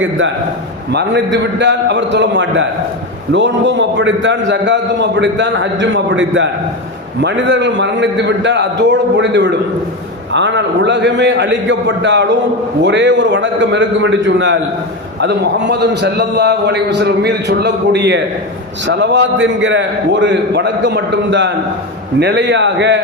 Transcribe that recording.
தான். மரணித்து விட்டால் அவர் தொழ மாட்டார். நோன்பும் அப்படித்தான், ஜக்காத்தும் அப்படித்தான், ஹஜ்ஜும் அப்படித்தான். மனிதர்கள் மரணித்து விட்டால் அத்தோடு புரிந்துவிடும். ஆனால் உலகமே அழிக்கப்பட்டாலும் ஒரே ஒரு வணக்கம் இருக்கும் என்று சொன்னால் அது முஹம்மதுன் ஸல்லல்லாஹு அலைஹி வஸல்லம் மீது சொல்லக்கூடிய ஸலவாத் என்கிற ஒரு வணக்கம் மட்டும்தான் நிலையாக.